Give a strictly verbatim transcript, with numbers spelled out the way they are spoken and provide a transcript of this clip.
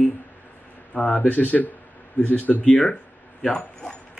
Uh, this is it. This is the gear. Ya.